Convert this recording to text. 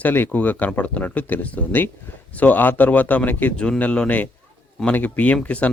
ఎక్కువగా కనపడుతున్నట్లు తెలుస్తుంది. సో ఆ తర్వాత మనకి జూన్ నెలలోనే మనకి పిఎం కిసాన్.